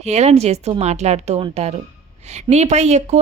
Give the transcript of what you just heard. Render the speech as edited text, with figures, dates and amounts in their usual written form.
హేళన చేస్తూ మాట్లాడుతూ ఉంటారు. నీపై ఎక్కువ.